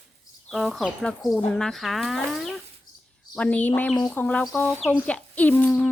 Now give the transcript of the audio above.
ก็ขอบพระคุณนะคะ วันนี้แม่หมูของเราก็คงจะอิ่ม